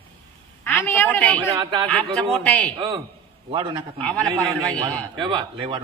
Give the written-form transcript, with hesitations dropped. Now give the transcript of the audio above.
आम्ही एवढे मोठं आहे. बरं, आता असं करू. आमचं मोठं आहे. हो. वाढू नका तुम्ही. नाही, आम्हाला परवडलं पाहिजे. नाही, नाही. हे बा. लय वाढू.